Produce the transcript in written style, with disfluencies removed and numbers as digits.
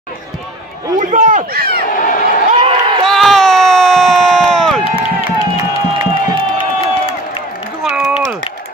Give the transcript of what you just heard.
Úgy van! Gól! Gól!